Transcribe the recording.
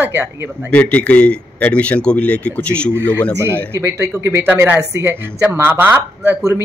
क्या है ये बताइए। बेटे के एडमिशन को भी लेके कुछ इशू लोगों ने बनाया कि बेटे को कि बेटा मेरा ऐसी है। जब माँ बाप कुर्मी।